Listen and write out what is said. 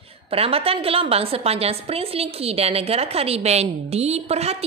Perambatan gelombang sepanjang Spring Slinky dan Negara Kariben diperhatikan.